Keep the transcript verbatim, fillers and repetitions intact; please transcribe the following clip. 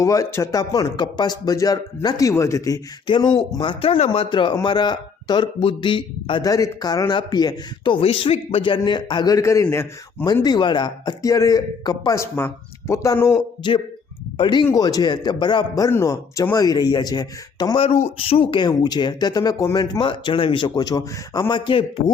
હોવા છતાં પણ કપાસ બજાર નથી વધતી. તેનું માત્ર ને માત્ર અમારા તર્ક બુદ્ધિ આધારિત કારણ આપીએ તો વૈશ્વિક બજારને આગળ કરીને મંદીવાળા અત્યારે કપાસમાં પોતાનો જે અડીંગો છે તે બરાબરનો જમાવી રહ્યા છે. તમારું શું કહેવું છે તે તમે કોમેન્ટમાં જણાવી શકો છો. આમાં ક્યાંય ભૂલ.